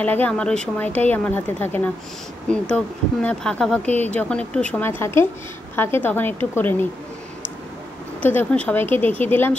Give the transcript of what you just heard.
লাগে, আমার ওই সময়টাই আমার হাতে থাকে না। তো ফাঁকাফাঁকি যখন একটু সময় থাকে ফাঁকে তখন একটু করে নিই। তো দেখুন সবাইকে দেখিয়ে দিলাম।